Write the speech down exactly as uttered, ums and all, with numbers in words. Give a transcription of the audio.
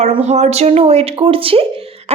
গরম হওয়ার জন্য ওয়েট করছি।